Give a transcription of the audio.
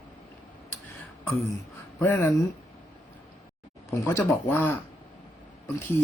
เออเพราะฉะนั้น ผมก็จะบอกว่า บางที